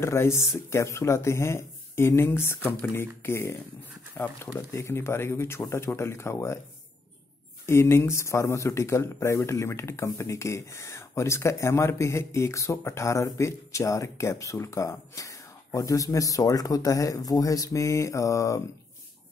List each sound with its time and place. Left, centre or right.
0.0 s speech: left
7.6 s speech: left